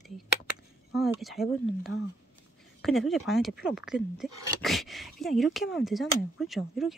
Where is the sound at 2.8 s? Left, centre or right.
Centre.